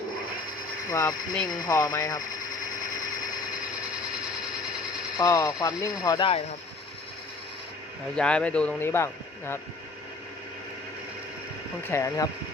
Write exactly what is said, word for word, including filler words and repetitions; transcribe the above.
ว่านิ่งพอไหมครับ ก็ความนิ่งพอได้นะครับ เดี๋ยวย้ายไปดูตรงนี้บ้างนะครับ ตรงแขนครับ